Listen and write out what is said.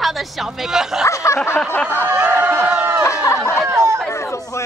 他的小飞。